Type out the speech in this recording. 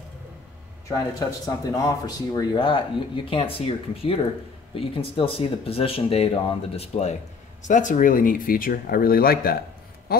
Trying to touch something off or see where you're at, you can't see your computer, but you can still see the position data on the display. So that's a really neat feature. I really like that.